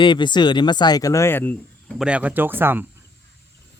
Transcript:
นี่ไปซื้อนี่มาใส่กันเลย อันบ่ได้เอากระจกซ้ำ